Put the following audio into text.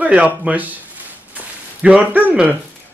Yapmış. Gördün mü?